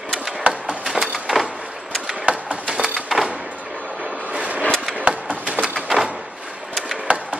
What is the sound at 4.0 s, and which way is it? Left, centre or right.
Train, right.